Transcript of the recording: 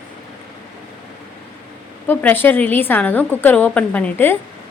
இப்போ pressure release ஆனதும் cooker open பண்ணிவிட்டு.